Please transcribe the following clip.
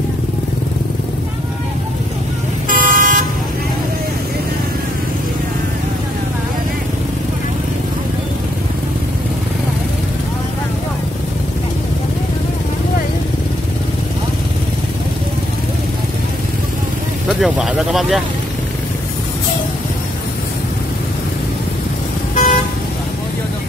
Rất nhiều vải ra các bác nhé.